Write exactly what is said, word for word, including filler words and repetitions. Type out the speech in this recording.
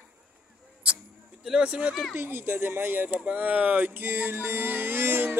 Usted le va a hacer una tortillita de maíz al papá. Ay, qué linda.